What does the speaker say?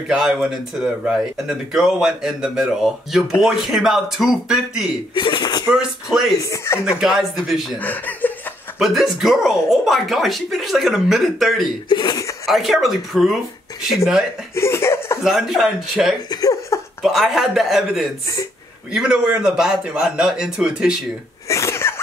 The guy went into the right, and then the girl went in the middle. Your boy came out 250. First place in the guys division. But this girl, oh my gosh, she finished like in a minute 30. I can't really prove she nut, because I'm trying to check. But I had the evidence. Even though we were in the bathroom, I nut into a tissue.